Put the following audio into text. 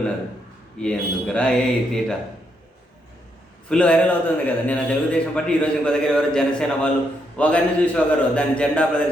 ఉన్నారు. ఎందుకురా ఏ theta full viral అవుతుంది కదా. నేను తెలుగుదేశం పార్టీ ఈరోజు ఇంకో దగ్గర ఎవరు జనసేన వాళ్ళు ఒకరిని చూసి ఒకరు దాన్ని జెండా.